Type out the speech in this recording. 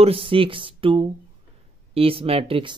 4 6 2 is matrix.